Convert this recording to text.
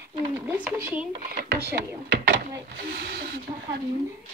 And this machine, I'll show you. Wait, if it's not having.